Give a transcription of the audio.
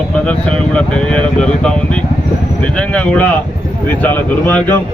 ప్రదర్శనలు కూడా తెలియజేయడం జరుగుతూ ఉంది. నిజంగా కూడా ఇది చాలా దుర్మార్గం.